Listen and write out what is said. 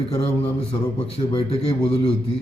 करावं म्हणून आम्ही सर्वपक्षीय बैठकही बोलवली होती.